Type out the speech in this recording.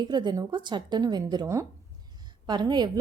வேகிறது என்னவோ சட்டுன்னு வெந்துடும். பாருங்கள் எவ்வளோ.